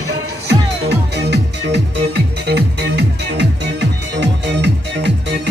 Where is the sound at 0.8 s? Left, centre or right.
Right.